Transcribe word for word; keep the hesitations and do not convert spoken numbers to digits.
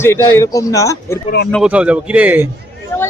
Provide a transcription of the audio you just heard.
এটা এরকম না, এরপরে অন্য কোথাও যাবো। কিরে?